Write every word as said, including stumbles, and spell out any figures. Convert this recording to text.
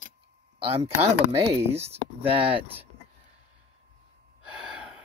I'm kind of amazed that.